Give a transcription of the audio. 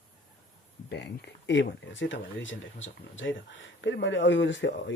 Bank A भनेर चाहिँ तपाईँले रिजन लेख्न सक्नुहुन्छ है त। फेरि मैले अघिको जस्तै।